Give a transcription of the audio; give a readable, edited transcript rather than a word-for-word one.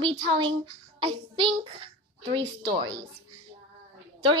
Be telling, I think, three stories. Three.